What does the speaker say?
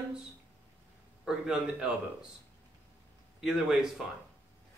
Or it can be on the elbows. Either way is fine.